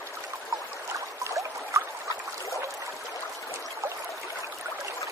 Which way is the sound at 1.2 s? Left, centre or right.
Right.